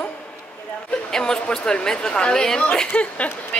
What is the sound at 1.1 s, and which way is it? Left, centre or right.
A woman's voice, centre.